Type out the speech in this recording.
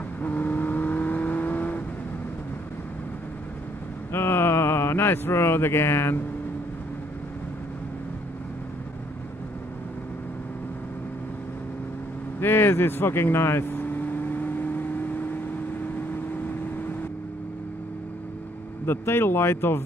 Oh, nice road again. This is fucking nice. The tail light of